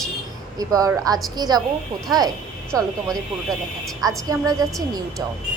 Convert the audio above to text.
এবার আজকে যাব কোথায়, চলো তোমাদের পুরোটা দেখাচ্ছি। আজকে আমরা যাচ্ছি নিউ টাউন।